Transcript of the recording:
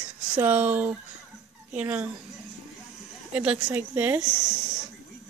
So, you know, it looks like this.